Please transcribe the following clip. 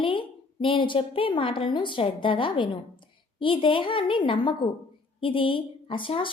నేను చెప్పే మాటలను శ్రద్ధగా విను. ఈ దేహాన్ని నమ్మకు. ఇది అశాశ్వత.